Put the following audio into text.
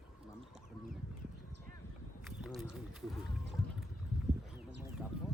น้ำจับกันดีนะ มันจับ